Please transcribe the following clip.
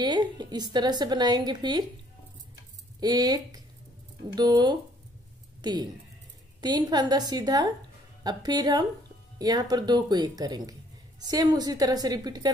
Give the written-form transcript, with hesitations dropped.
ये इस तरह से बनाएंगे। फिर 1 2 3, 3 फंदा सीधा। अब फिर हम यहाँ पर 2 को 1 करेंगे, सेम उसी तरह से रिपीट कर।